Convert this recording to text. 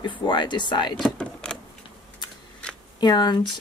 before I decide. And